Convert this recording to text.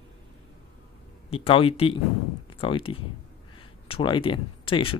一高一低，一高一低，出来一点，这也是。